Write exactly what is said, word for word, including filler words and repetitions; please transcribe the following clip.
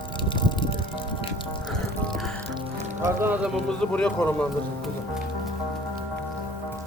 Kardan adamımızı buraya konumlandıracağız kızım.